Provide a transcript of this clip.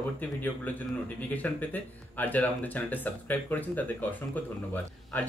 পরবর্তী ভিডিওগুলোর জন্য নোটিফিকেশন পেতে। আর যারা আমাদের চ্যানেলটা সাবস্ক্রাইব করেছেন তাদেরকে অসংখ্য ধন্যবাদ। আর